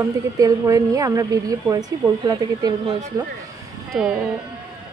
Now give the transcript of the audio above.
থেকে তেল ভরে নিয়ে আমরা বেরিয়ে পড়েছি। বইখোলা থেকে তেল ভরেছিল তো।